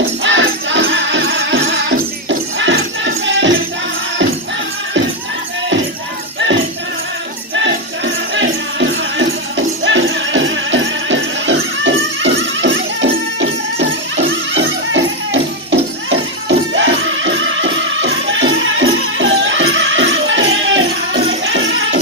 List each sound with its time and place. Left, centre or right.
0.2 s music: right
7.5 s music: right